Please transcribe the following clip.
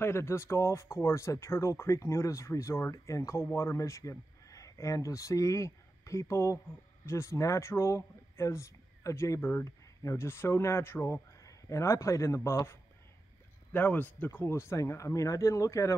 Played a disc golf course at Turtle Creek Nudist Resort in Coldwater, Michigan, and to see people just natural as a jaybird, you know, just so natural. And I played in the buff. That was the coolest thing. I mean, I didn't look at